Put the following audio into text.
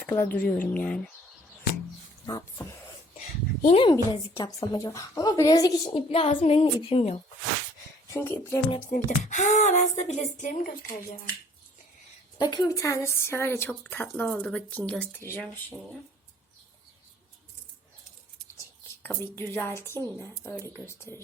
Sıkıla duruyorum yani. Ne yapsam? Yine mi bilezik yapsam acaba? Ama bilezik için ip lazım. Benim ipim yok. Çünkü iplerimin hepsini bir de... Ha, ben size bileziklerimi göstereceğim. Bakın, bir tanesi şöyle çok tatlı oldu. Bakın, göstereceğim şimdi. Bir dakika, bir düzelteyim de öyle göstereceğim.